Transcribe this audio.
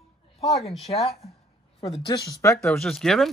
Pog in chat for the disrespect that was just given.